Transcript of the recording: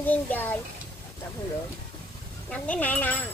Viên trời. Đập không được. Nằm cái này nè.